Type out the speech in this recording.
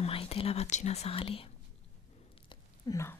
Mai dei lavaggi nasali? No.